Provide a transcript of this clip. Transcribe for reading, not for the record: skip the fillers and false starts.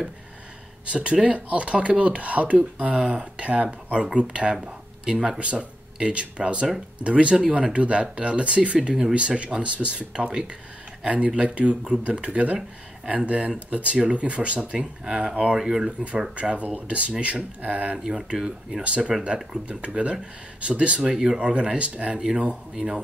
So today I'll talk about how to tab or group tab in Microsoft Edge browser. The reason you want to do that, let's say if you're doing a research on a specific topic and you'd like to group them together, and then let's say you're looking for something or you're looking for a travel destination and you want to separate that, group them together. So this way you're organized and you know.